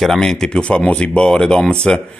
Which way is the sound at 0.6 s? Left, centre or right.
Left.